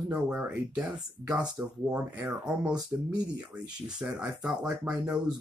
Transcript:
Nowhere, a dense gust of warm air. Almost immediately, she said, I felt like my nose